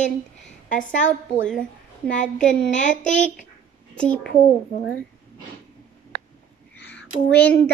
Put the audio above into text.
A south pole, magnetic dipole. When